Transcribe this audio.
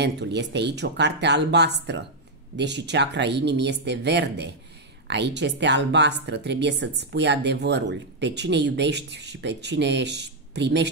Este aici o carte albastră, deși chakra inimii este verde. Aici este albastră, trebuie să-ți spui adevărul, pe cine iubești și pe cine primești.